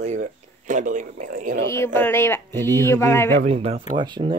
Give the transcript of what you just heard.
Believe it. I believe it, man. You know. You believe it. Do you have any mouthwash in there?